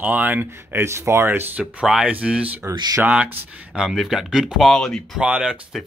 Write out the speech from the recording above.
On as far as surprises or shocks. They've got good quality products. They've